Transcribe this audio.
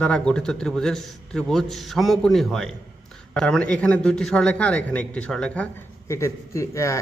দ্বারা গঠিত ত্রিভুজের ত্রিভুজ সমকোণী হয়। তার মানে এখানে দুইটি সরলরেখা আর এখানে একটি সরলরেখা, এটা।